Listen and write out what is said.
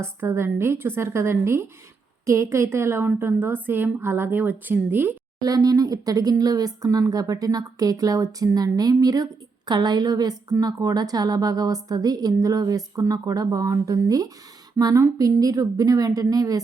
వస్తుందండి. చూసారు కదండి, కేక్ అయితే ఎలా ఉంటుందో సేమ్ అలాగే వచ్చింది. ఇలా నేను ఇత్తడి గిన్నెలో వేసుకున్నాను కాబట్టి నాకు కేక్లా వచ్చిందండి. మీరు కళాయిలో వేసుకున్నా కూడా చాలా బాగా వస్తుంది, ఎందులో వేసుకున్నా కూడా బాగుంటుంది. మనం పిండి రుబ్బిన వెంటనే.